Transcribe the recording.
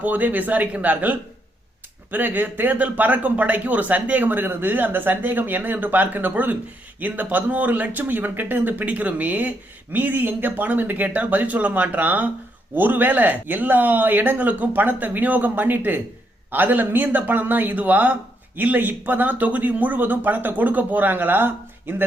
அப்போதே விசாரிக்கின்றார்கள். பிறகு தேர்தல் பறக்கும் படைக்கு ஒரு சந்தேகம் இருக்கிறது. அந்த சந்தேகம் என்ன என்று பார்க்கின்ற பொழுது, இந்த 11 லட்சம் இவன் கிட்ட இருந்து பிடிக்கிறோமே, மீதி எங்க பணம் என்று கேட்டால் பதில் சொல்ல மாட்டான். ஒருவேளை எல்லா இடங்களுக்கும் பணத்தை விநியோகம் பண்ணிட்டு அதுல மீந்த பணம் தான் இதுவா, இல்ல இப்பதான் தொகுதி முழுவதும் பணத்தை கொடுக்க போறாங்களா? இந்த